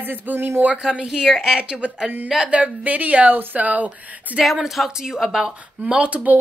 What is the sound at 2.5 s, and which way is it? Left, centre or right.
Speech, right.